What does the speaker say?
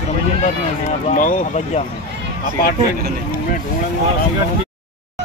समुंदर में है, अवैया में। अपार्टमेंट में ढूंढेंगे।